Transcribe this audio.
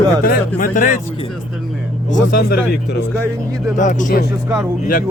Митрецький Олександр Вікторович. Пускай він їде нахуй, пише скаргу. Як